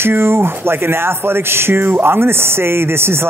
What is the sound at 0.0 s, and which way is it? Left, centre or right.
Speech, right.